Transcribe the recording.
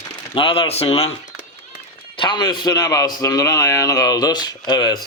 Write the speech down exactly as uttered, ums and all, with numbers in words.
Ne kadarsın lan? Tam üstüne bastım. Duran ayağını kaldır. Evet.